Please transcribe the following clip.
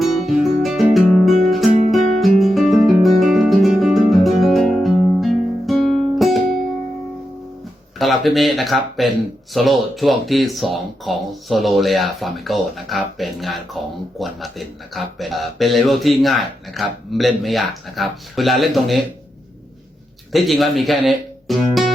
สำหรับคลิปนี้นะครับเป็นโซโล่ช่วงที่ 2 ของ soleá ฟลาเมโกนะครับเป็นงานของกวนมาตินนะครับเป็นเลเวลที่ง่ายนะครับเล่นไม่ยากนะครับ เวลาเล่นตรงนี้ ที่จริงแล้วมีแค่นี้